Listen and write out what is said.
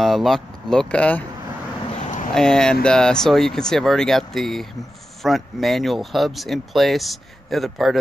Lokka. And so you can see I've already got the front manual hubs in place. The other part